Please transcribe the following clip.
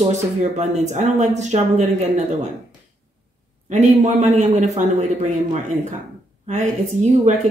Source of your abundance. I don't like this job, I'm going to get another one. I need more money, I'm going to find a way to bring in more income, right? It's you